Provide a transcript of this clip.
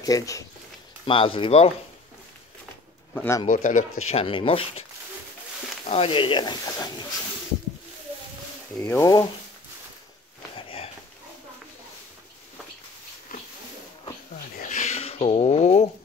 Egy mázlival. Nem volt előtte semmi most. Ahogy egyenek az anyja. Jó. Várjál. Várjál. Só.